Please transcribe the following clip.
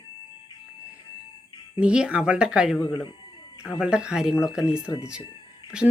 നീ അവളുടെ കഴിവുകളും അവളുടെ കാര്യങ്ങളൊക്കെ നീ ശ്രദ്ധിച്ചു. പക്ഷെ.